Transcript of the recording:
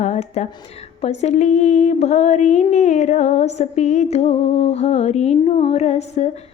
હતા. પસલી ભરીને રસ પીધો, હરિનો રસ.